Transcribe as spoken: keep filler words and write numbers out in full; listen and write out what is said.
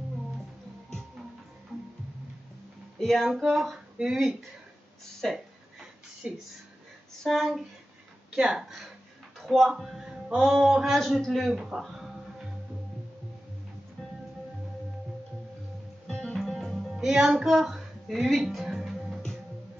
Et encore huit, sept, six, cinq, quatre, trois. On rajoute le bras. Et encore huit.